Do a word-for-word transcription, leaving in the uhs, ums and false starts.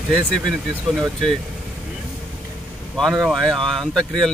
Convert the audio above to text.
జేసీబీని తీసుకొని వచ్చి వానరం అంత్యక్రియలు.